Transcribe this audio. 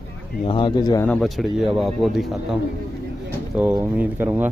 यहाँ के जो है ना बछड़े, ये अब आपको दिखाता हूँ। तो उम्मीद करूँगा।